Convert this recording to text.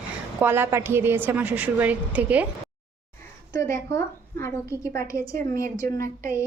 কলা পাঠিয়ে দিয়েছে আমার শ্বশুরবাড়ির থেকে। তো দেখো আরও কী কী পাঠিয়েছে। মেয়ের জন্য একটা।